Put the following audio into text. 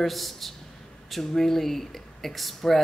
First to really express.